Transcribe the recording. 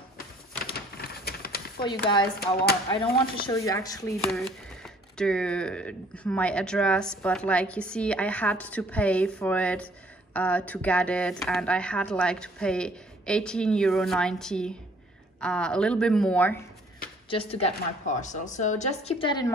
For you guys, I don't want to show you actually my address, but like you see, I had to pay for it to get it, and I had like to pay €18.90, a little bit more, just to get my parcel. So just keep that in mind.